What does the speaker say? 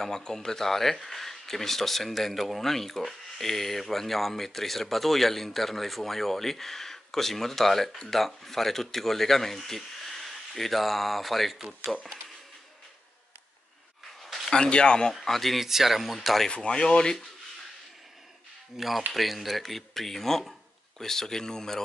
Andiamo a completare, che mi sto sentendo con un amico, e andiamo a mettere i serbatoi all'interno dei fumaioli, così in modo tale da fare tutti i collegamenti e da fare il tutto. Andiamo ad iniziare a montare i fumaioli. Andiamo a prendere il primo, questo che è il numero.